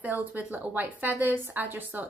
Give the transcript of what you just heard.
Filled with little white feathers. I just thought